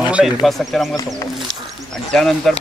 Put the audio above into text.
पूर्ण इन्फ्रास्ट्रक्चर आमकां सोंपोवप आनी त्या नंतर.